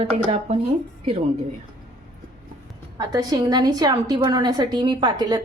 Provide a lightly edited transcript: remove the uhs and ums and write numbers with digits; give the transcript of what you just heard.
परत एकदा आपण हे फिरवून घेऊया. आता शेंगदाण्याची आमटी बनवण्यासाठी मी पातेल्यात.